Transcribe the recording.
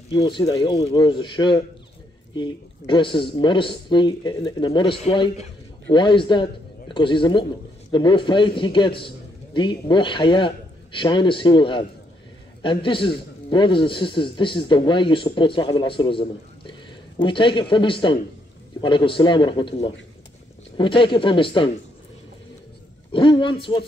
You will see that he always wears a shirt. He dresses modestly, in a modest way. Why is that? Because he's a mu'min. The more faith he gets, the more haya, shyness he will have. And this is, brothers and sisters, this is the way you support Sahib al-Asr wa Zaman. We take it from his tongue. Wa alaykum salam wa rahmatullah. We take it from his tongue. Who wants what's